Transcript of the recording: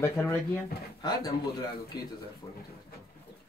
Kerül egy ilyen? Hát nem volt drága, 2000 forint vettem.